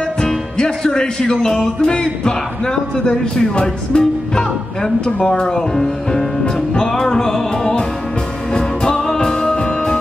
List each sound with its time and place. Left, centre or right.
0.6 s speech: centre
6.4 s music: left